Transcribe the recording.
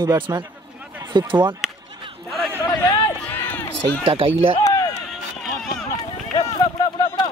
Batsman fifth one ஸ்ட்ரைட்டாக கையில்.